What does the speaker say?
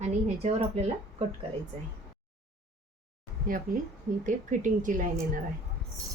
आणि ह्याच्यावर आपल्याला कट करायचं आहे. हे आपली इथे फिटिंगची लाईन येणार आहे.